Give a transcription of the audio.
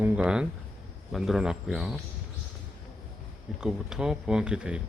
공간 만들어 놨고요. 입구부터 보안기 돼 있고.